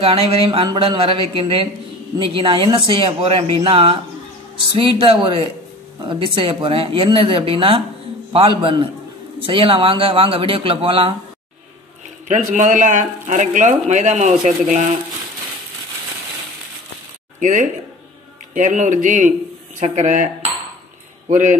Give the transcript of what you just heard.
அனைவரையும் அன்புடன் வரவேற்கின்றேன். இன்னைக்கு நான் என்ன செய்ய போகிறேன் அப்படின்னா, ஸ்வீட்டாக ஒரு டிஷ் செய்ய போகிறேன். என்னது அப்படின்னா பால் பன்னு செய்யலாம். வாங்க வாங்க வீடியோக்குள்ளே போகலாம். ஃப்ரெண்ட்ஸ், முதல்ல அரை கிலோ மைதா மாவு சேர்த்துக்கலாம். இது 200 ஜீனி சர்க்கரை, ஒரு